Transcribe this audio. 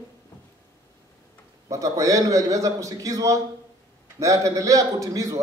Matakwa yenu yaliweza kusikizwa na yataendelea kutimizwa.